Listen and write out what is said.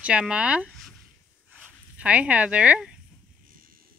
Gemma. Hi, Heather.